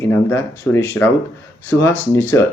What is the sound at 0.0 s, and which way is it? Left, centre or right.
A man's voice, centre.